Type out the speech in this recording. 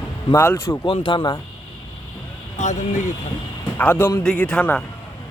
মালসু কোন থানা? আদমদিঘি থানা। আদমদিঘি থানা।